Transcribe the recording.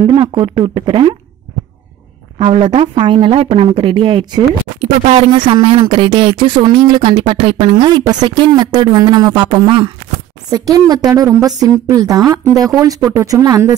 வந்து நான் கோர்த்து விட்டுக்கிறேன். அவ்வளோதான், ஃபைனலாக இப்போ நமக்கு ரெடி ஆயிடுச்சு. இப்போ பாருங்க, செம்மையாக நமக்கு ரெடி ஆயிடுச்சு. ஸோ நீங்களும் கண்டிப்பாக ட்ரை பண்ணுங்க. இப்போ செகண்ட் மெத்தட் வந்து நம்ம பார்ப்போமா? செகண்ட் மெத்தடும் ரொம்ப சிம்பிள் தான். இந்த ஹோல்ஸ் போட்டு வச்சோம்ல, அந்த